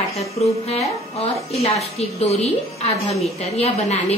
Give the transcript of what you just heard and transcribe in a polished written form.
Waterproof है और elastic डोरी आधा मीटर। यह बनाने।